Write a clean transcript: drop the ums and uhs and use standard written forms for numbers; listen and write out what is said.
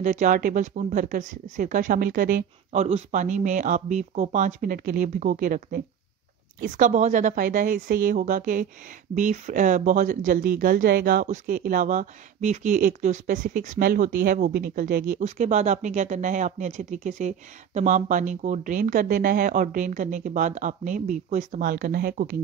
अंदर 4 table spoon भरकर सिरका शामिल करें और उस पानी में आप बीफ को 5 मिनट के लिए भिगो के रख दें। इसका बहुत ज़्यादा फ़ायदा है। इससे ये होगा कि बीफ बहुत जल्दी गल जाएगा। उसके अलावा बीफ की एक जो स्पेसिफिक स्मेल होती है वो भी निकल जाएगी। उसके बाद आपने क्या करना है, आपने अच्छे तरीके से तमाम पानी को ड्रेन कर देना है और ड्रेन करने के बाद आपने बीफ को इस्तेमाल करना है कुकिंग।